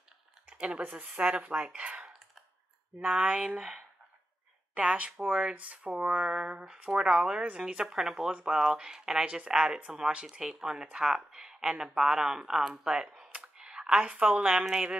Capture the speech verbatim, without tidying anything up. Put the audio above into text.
And it was a set of like nine dashboards for four dollars, and these are printable as well. And I just added some washi tape on the top and the bottom, um, but I faux laminated.